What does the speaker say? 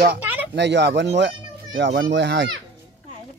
នេះយកអាវិនមួយ យកអាវិនមួយហើយ។